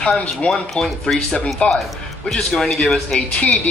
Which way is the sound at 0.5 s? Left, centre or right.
Centre.